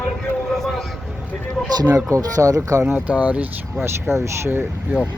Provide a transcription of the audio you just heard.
Çinekop sarı kanat hariç başka bir şey yok.